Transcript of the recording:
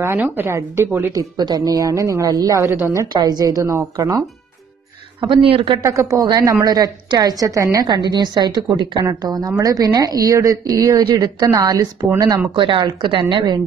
ഒരു അടിപൊളി ടിപ്പ് തന്നെയാണ്. നിങ്ങളെല്ലാവരും ഇതൊന്ന് ട്രൈ ചെയ്ത് നോക്കണം. അപ്പൊ നീർക്കെട്ടൊക്കെ പോകാൻ നമ്മളൊരൊറ്റ ആഴ്ച തന്നെ കണ്ടിന്യൂസ് ആയിട്ട് കുടിക്കണം കേട്ടോ. നമ്മൾ പിന്നെ ഈ ഒരു എടുത്ത 4 സ്പൂണ് നമുക്കൊരാൾക്ക് തന്നെ വേണ്ടി.